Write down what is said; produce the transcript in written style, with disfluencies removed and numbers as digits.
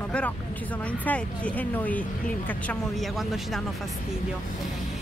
Però ci sono insetti e noi li cacciamo via quando ci danno fastidio.